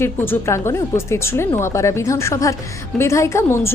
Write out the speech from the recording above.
পুজো প্রাঙ্গণে উপস্থিত ছিলেন নোয়াপাড়া বিধানসভার বিধায়িকা মঞ্জু।